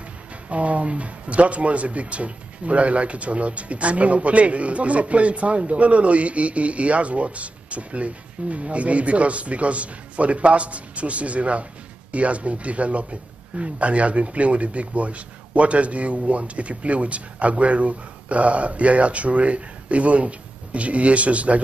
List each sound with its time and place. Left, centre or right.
0.5 s speech: right